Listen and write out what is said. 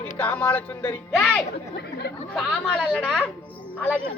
காமால சுந்தரி. ஏய், காமால இல்லடா, அழகு.